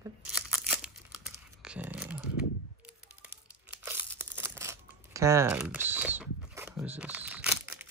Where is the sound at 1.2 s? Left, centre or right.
Centre.